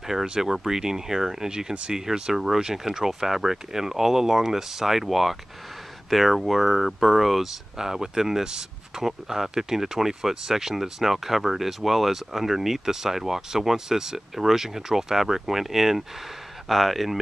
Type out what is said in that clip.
Pairs that were breeding here. And as you can see, here's the erosion control fabric, and all along this sidewalk there were burrows within this 15 to 20 foot section that's now covered, as well as underneath the sidewalk. So once this erosion control fabric went in